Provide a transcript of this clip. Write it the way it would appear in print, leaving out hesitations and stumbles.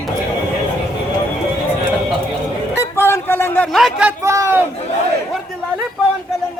పవన్ కళ్యాణ్ గారి నాయకత్వం వర్ధిల్లాలి. పవన్ కళ్యాణ్.